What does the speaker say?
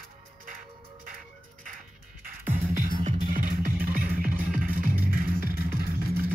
(no speech)